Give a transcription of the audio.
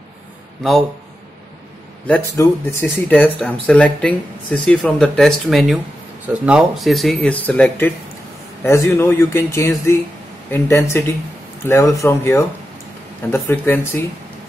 Now let's do the CC test. I'm selecting CC from the test menu. So now CC is selected. As you know, you can change the intensity level from here and the frequency.